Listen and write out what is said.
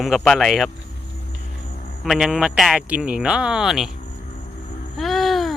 ผมกับปลาไหลครับ มันยังมากล้ากินอีกเนาะนี่